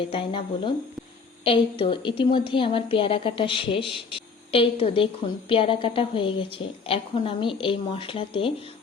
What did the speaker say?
তাই না বলুন? এই তো ইতিমধ্যেই আমার পেয়ারা কাটা শেষ। এই তো দেখুন, পেয়ারা কাটা হয়ে গেছে। এখন আমি এই মশলাতে